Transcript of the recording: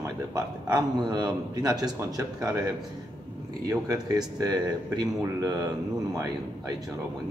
Mai departe. Prin acest concept care eu cred că este primul, nu numai aici în România,